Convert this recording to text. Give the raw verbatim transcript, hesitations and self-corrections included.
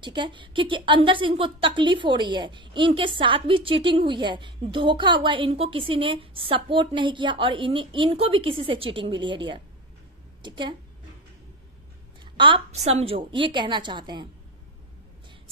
ठीक है, क्योंकि अंदर से इनको तकलीफ हो रही है, इनके साथ भी चीटिंग हुई है, धोखा हुआ है, इनको किसी ने सपोर्ट नहीं किया और इन, इनको भी किसी से चीटिंग मिली है डियर। ठीक है, आप समझो, ये कहना चाहते हैं।